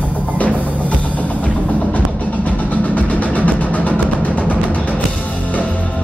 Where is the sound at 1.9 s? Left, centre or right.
Left.